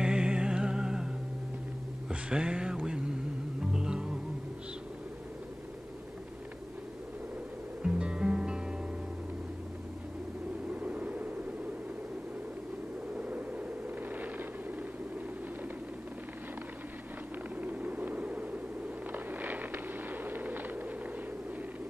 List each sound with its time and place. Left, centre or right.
0.0 s music: centre
2.0 s a sound: centre
3.7 s music: centre
7.8 s music: centre
10.7 s vehicle: right
13.1 s vehicle: right
17.6 s a sound: right